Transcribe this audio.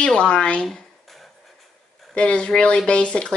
Line that is really basically